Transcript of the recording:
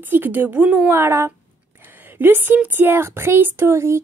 De Bounouara, le cimetière préhistorique.